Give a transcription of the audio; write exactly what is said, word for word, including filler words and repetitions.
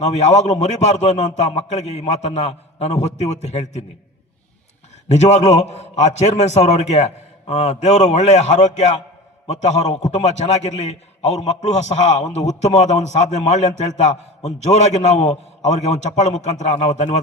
ನಾವು ಯಾವಾಗಲೂ ಮರಿಬಾರ್ದು ಅನ್ನುವಂಥ ಮಕ್ಕಳಿಗೆ ಈ ಮಾತನ್ನ ನಾನು ಒತ್ತಿ ಒತ್ತಿ ಹೇಳ್ತೀನಿ. ನಿಜವಾಗ್ಲೂ ಆ ಚೇರ್ಮನ್ಸ್ ಅವರವರಿಗೆ ದೇವರು ಒಳ್ಳೆಯ ಆರೋಗ್ಯ ಮತ್ತು ಅವರ ಕುಟುಂಬ ಚೆನ್ನಾಗಿರ್ಲಿ, ಅವ್ರ ಮಕ್ಕಳು ಸಹ ಒಂದು ಉತ್ತಮವಾದ ಒಂದು ಸಾಧನೆ ಮಾಡಲಿ ಅಂತ ಹೇಳ್ತಾ, ಒಂದು ಜೋರಾಗಿ ನಾವು ಅವರಿಗೆ ಒಂದು ಚಪ್ಪಾಳೆ ಮುಖಾಂತರ ನಾವು ಧನ್ಯವಾದ.